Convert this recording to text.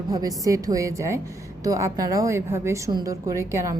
ভাবে সেট হয়ে যায়। তো আপনারাও এভাবে সুন্দর করে ক্যারামেল।